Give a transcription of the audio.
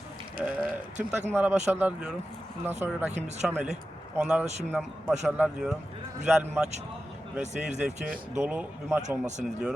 Tüm takımlara başarılar diliyorum. Bundan sonra rakibimiz Çameli. Onlara da şimdiden başarılar diliyorum. Güzel bir maç ve seyir zevki dolu bir maç olmasını diliyorum.